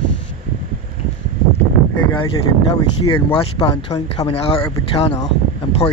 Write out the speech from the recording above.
Hey guys, there's another CN westbound train coming out of the tunnel in Port.